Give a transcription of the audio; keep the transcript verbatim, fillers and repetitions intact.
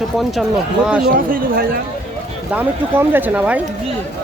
পঞ্চান্ন। মাশাআল্লাহ। দাম একটু কম যাচ্ছে না ভাই?